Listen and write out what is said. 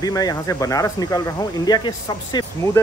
अभी मैं यहाँ से बनारस निकल रहा हूँ, इंडिया के सबसे स्मूथ।